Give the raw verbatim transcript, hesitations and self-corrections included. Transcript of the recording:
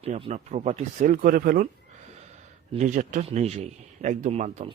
আপনি আপনার property sell করে ফেলুন, নিজেরটা নিজেই একদম মাধ্যম।